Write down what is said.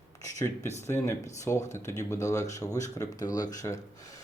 Чуть-чуть підстине, підсохне, тоді буде легше вишкребти, легше.